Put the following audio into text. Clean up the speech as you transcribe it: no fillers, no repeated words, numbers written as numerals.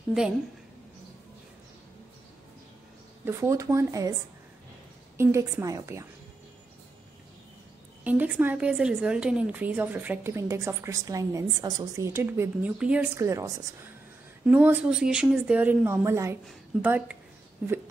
Then the fourth one is index myopia. Index myopia is a result in increase of refractive index of crystalline lens associated with nuclear sclerosis. No association is there in normal eye, but